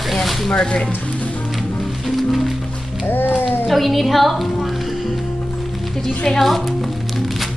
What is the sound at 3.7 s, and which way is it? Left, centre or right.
Music, centre.